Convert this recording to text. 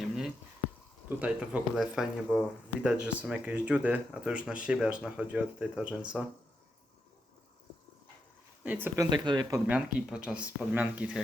Mniej. Tutaj to w ogóle fajnie, bo widać, że są jakieś dziury, a to już na siebie aż nachodziła tutaj ta rzęsa. No i co piątek robię podmianki. Podczas podmianki.